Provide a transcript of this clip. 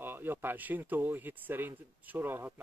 A japán sintó hit szerint sorolhatnám.